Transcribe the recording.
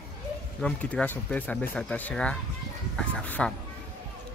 L'homme quittera son père, sa mère s'attachera à sa femme.